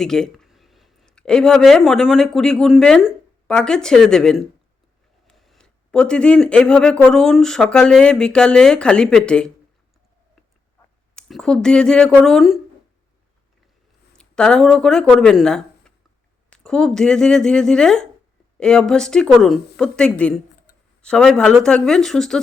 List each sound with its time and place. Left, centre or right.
0.0 s speech: centre
11.1 s speech: centre
14.1 s speech: centre